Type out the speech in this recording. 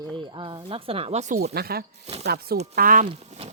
ลักษณะว่าสูตรนะคะ ปรับสูตรตาม